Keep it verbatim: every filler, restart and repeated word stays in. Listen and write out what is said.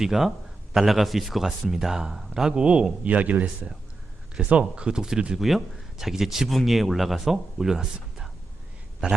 날아갈 수 있을 것 같습니다. 라고 이야기를 했어요. 그래서 그 독수리를 들고요, 자기 집 지붕 위에 올라가서 올려놨습니다.